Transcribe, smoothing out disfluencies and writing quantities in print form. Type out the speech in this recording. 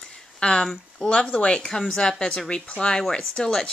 Love the way it comes up as a reply where it still lets